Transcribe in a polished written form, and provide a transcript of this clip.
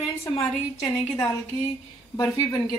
Friends, हमारी चने की दाल की बर्फ़ी बनके।